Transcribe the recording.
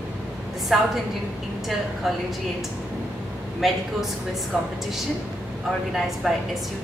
The South Indian Intercollegiate Medicos Quiz Competition organized by SU.